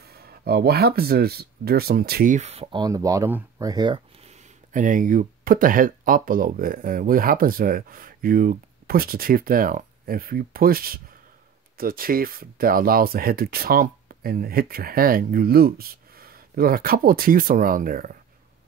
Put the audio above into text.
What happens is there's some teeth on the bottom right here, and then you put the head up a little bit, and what happens is you push the teeth down. If you push the teeth that allows the head to chomp and hit your hand, you lose. There's a couple of teeth around there.